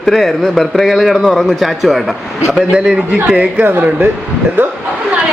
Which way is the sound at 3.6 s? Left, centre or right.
Right.